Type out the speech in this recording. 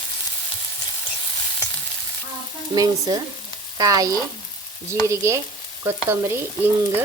ಮೆಣಸು, ಕಾಯಿ, ಜೀರಿಗೆ, ಕೊತ್ತಂಬರಿ, ಇಂಗು.